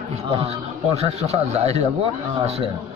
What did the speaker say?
50 টকা যাই যাব আছে।